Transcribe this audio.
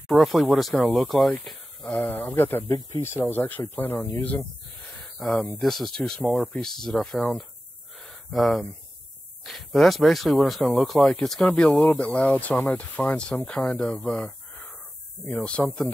Roughly what it's going to look like. I've got that big piece that I was actually planning on using. This is two smaller pieces that I found. But that's basically what it's going to look like. It's going to be a little bit loud, so I'm going to have to find some kind of, something.